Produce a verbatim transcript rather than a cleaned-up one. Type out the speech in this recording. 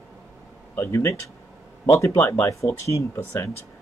a unit multiplied by fourteen percent.